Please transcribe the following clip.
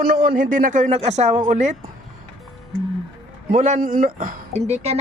Noon hindi na kayo nag-asawa ulit? Mula Hindi ka.